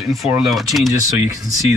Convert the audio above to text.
In 4 low it changes so you can see.